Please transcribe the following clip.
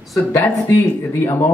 So that's the amount.